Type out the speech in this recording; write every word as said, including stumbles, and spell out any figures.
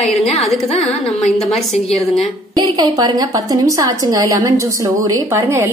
ஆயிருங்க. அதுக்கு தான் நம்ம இந்த மாதிரி செஞ்சுக்கிறதுங்க. வெள்ளரிக்காய் பாருங்க, பத்து நிமிஷம் ஆச்சுங்க லெமன் ஜூஸ்ல ஊறி பாருங்க.